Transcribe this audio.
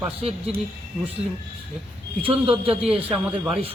পাশের যিনি মুসলিম, পিছন দরজা দিয়ে এসে আমাদের বাড়ির।